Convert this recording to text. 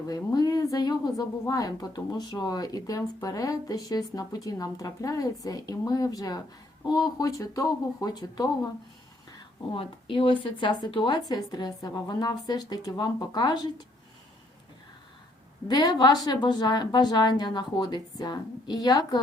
Ми за його забуваємо, тому що йдемо вперед, щось на путі нам трапляється, і ми вже: о, хочу того, хочу того. От. І ось оця ситуація стресова, вона все ж таки вам покаже, де ваше бажання знаходиться і як.